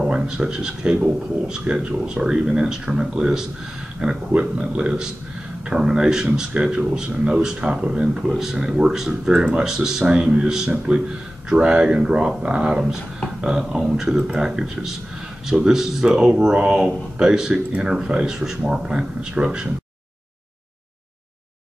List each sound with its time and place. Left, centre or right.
0.0 s speech: centre